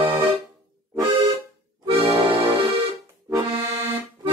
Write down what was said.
(no speech)